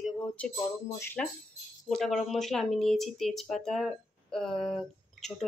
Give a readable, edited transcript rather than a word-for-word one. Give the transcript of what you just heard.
দেবো হচ্ছে গরম মশলা, গোটা গরম মশলা আমি নিয়েছি তেজপাতা, ছোটো।